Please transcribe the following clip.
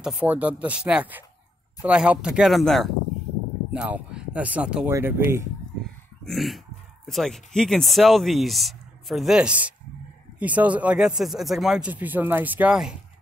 Afford the snack that I helped to get him there. No, that's not the way to be. It's like he can sell these for this. He sells it like that's. It's like it might just be some nice guy.